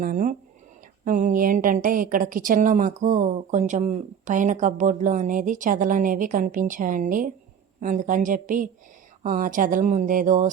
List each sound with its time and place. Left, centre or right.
0.0 s a woman's voice: right